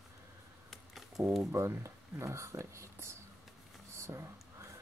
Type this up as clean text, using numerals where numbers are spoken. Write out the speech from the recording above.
Oben nach rechts. So.